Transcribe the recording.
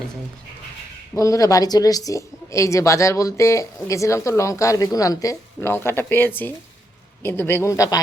বন্ধুরা বাড়ি চলে এসেছি। এই যে বাজার বলতে গেছিলাম তো লঙ্কা আর বেগুন আনতে, লঙ্কাটা পেয়েছি কিন্তু বেগুনটা পাই।